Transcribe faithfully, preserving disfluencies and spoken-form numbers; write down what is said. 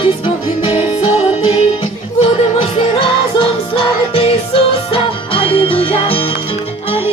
Мов вінець золотий, будемо всі разом славити Ісуса. Алілуя.